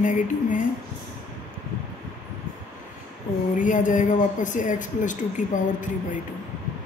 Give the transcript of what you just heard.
Negative में है, और ये आ जाएगा वापस से x plus 2 की पावर 3/2।